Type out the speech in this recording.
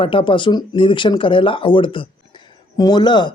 पाटापासून निरीक्षण करायला आवडतं. मुलं.